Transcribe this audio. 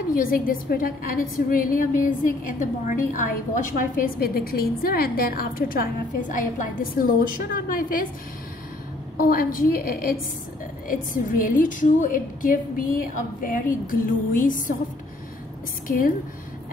I'm using this product and it's really amazing. In the morning I wash my face with the cleanser, and then after drying my face I apply this lotion on my face. OMG, it's really true. It gives me a very glowy soft skin.